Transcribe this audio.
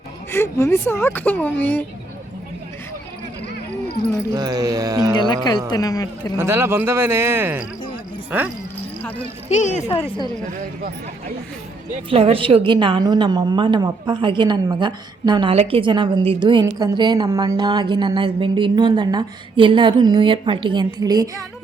Mummy, ಸಾಕು mummy. ನೋಡಿ, ಹಿಂಗೆಲ್ಲ ಕಳ್ತನ ಮಾಡ್ತಾರೆ. ಅದೆಲ್ಲ ಬಂದವೇನೆ. ಏ, ಸಾರಿ ಸಾರಿ. ಫ್ಲವರ್ ಶೋಗೆ ನಾನು, ನಮ್ಮಮ್ಮ, ನಮ್ಮಪ್ಪ ಹಾಗೆ ನನ್ನ ಮಗ, ನಾವು ನಾಲ್ಕೇ ಜನ ಬಂದಿದ್ದು. ಏನಕ್ಕಂದರೆ ನಮ್ಮ ಅಣ್ಣ ಹಾಗೆ ನನ್ನ ಹಸ್ಬೆಂಡು, ಇನ್ನೊಂದು ಅಣ್ಣ ಎಲ್ಲರೂ ನ್ಯೂ ಇಯರ್ ಪಾರ್ಟಿಗೆ ಅಂಥೇಳಿ.